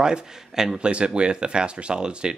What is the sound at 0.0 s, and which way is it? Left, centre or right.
Speech, centre.